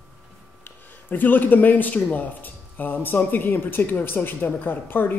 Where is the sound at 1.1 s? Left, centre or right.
Left.